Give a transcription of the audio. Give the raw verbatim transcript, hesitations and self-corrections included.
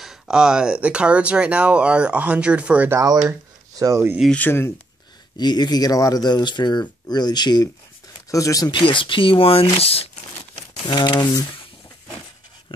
Uh, the cards right now are a hundred for a dollar, so you shouldn't, you, you could get a lot of those for really cheap. So those are some P S P ones. Um,